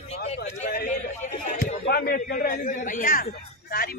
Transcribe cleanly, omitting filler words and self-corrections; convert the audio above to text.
भैया सारी।